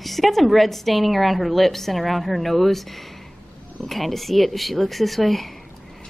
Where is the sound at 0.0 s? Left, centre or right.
Centre.